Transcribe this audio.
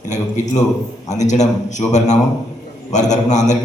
ఇలా కిట్లు అందించడం శుభపరిణామం. వారి తరపున అందరికీ.